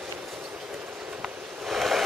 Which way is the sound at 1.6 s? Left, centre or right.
Centre.